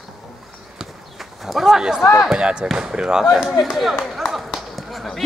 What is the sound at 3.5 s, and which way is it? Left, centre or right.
Speech, centre.